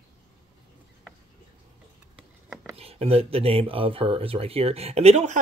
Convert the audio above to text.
And the name of her is right here. And they don't have